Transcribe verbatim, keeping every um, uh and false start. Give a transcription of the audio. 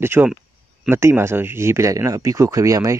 တချို့မသိမှာဆိုရေးပြလိုက်တယ်နော်အပြီးခွေခွဲပေးရမယ်။